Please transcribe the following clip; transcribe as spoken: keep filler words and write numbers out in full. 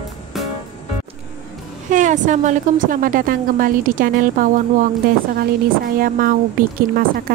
Hey, assalamualaikum, selamat datang kembali di channel Pawon Wong Deso. Kali ini saya mau bikin masakan.